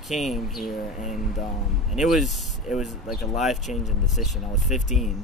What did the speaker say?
Came here, and it was like a life-changing decision. I was 15.